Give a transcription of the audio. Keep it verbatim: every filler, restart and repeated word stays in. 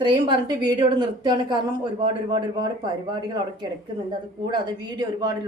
ഇത്രയും പറഞ്ഞിട്ട് വീഡിയോ ഇവിടെ നിർത്തുകയാണ്. കാരണം ഒരുപാട് ഒരുപാട് ഒരുപാട് പരിപാടികൾ അവിടെ കിടക്കുന്നുണ്ട്. അത് കൂടാതെ വീഡിയോ ഒരുപാട്.